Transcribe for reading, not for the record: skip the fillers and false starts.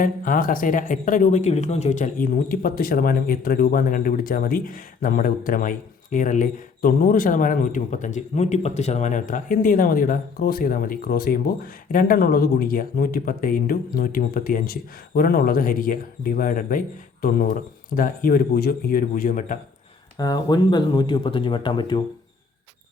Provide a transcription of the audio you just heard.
ആ കസേര എത്ര രൂപയ്ക്ക് വിൽക്കണമെന്ന് ചോദിച്ചാൽ ഈ 110% എത്ര രൂപ എന്ന് കണ്ടുപിടിച്ചാൽ മതി, നമ്മുടെ ഉത്തരമായി. ക്ലിയർ അല്ലേ? 90% 135, 110% എത്ര? എന്ത് ചെയ്താൽ മതിടാ? ക്രോസ് ചെയ്താൽ മതി. ക്രോസ് ചെയ്യുമ്പോൾ രണ്ടെണ്ണം ഉള്ളത് ഗുണിക്കുക, 110 ഇൻറ്റു 135, ഒരെണ്ണം ഉള്ളത് ഹരിക്കുക, ഡിവൈഡഡ് ബൈ 90. ഇതാ ഈ ഒരു പൂജ്യം ഈ ഒരു പൂജ്യം വെട്ടാം. 9 135 വെട്ടാൻ പറ്റുമോ?